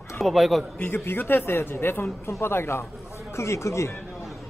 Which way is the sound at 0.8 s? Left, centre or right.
Left.